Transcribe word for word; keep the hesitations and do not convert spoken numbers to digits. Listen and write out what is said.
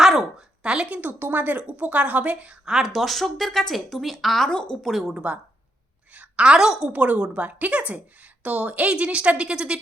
পারো, তাহলে কিন্তু তোমাদের উপকার হবে, আর দর্শকদের কাছে তুমি আরও উপরে উঠবা, আরও উপরে উঠবা, ঠিক আছে? তো এই জিনিসটার দিকে যদি।